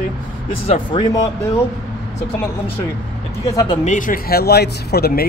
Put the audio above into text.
This is our Fremont build. So come on, let me show you. If you guys have the Matrix headlights for the